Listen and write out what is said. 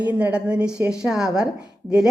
നടന്നതിന് ശേഷം അവർ.